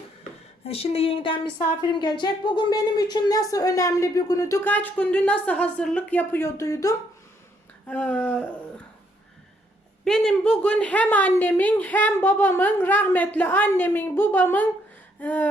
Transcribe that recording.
Şimdi yeniden misafirim gelecek. Bugün benim için nasıl önemli bir günüdü. Kaç gündür nasıl hazırlık yapıyorduydum. Benim bugün hem annemin hem babamın, rahmetli annemin babamın.